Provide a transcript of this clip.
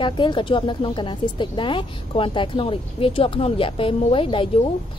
Calcul ក៏ជាប់នៅក្នុង canal cystique ដែរគ្រាន់តែក្នុងវាជាប់ក្នុងរយៈពេលមួយដែលយូរ។